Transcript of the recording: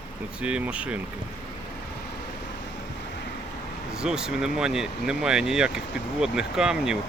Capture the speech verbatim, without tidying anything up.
У цієї машинки. Зовсім немає, немає ніяких підводних камнів.